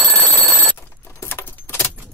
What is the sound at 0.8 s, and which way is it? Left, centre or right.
Keys jangling, left.